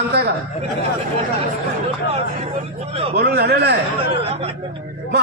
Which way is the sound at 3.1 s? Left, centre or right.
Right.